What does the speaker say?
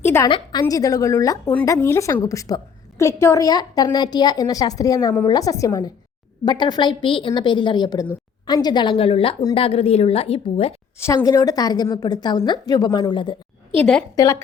ഇതാണ് 5 ഇതളുകളുള്ള ഉണ്ട നീല ശംഖുപുഷ്പം. ക്ലിറ്റോറിയ ടെർനാറ്റിയ എന്ന ശാസ്ത്രീയ നാമമുള്ള സസ്യമാണ്. ബട്ടർഫ്ലൈ പീ എന്ന പേരിൽ അറിയപ്പെടുന്നു. 5 ദളങ്ങളുള്ള ഉണ്ടാകൃതിയിലുള്ള ഈ പൂവ് ശംഖിനോട് താരതമ്യപ്പെടുത്താവുന്ന രൂപമാണുള്ളത്. ഇത് തിളക്ക.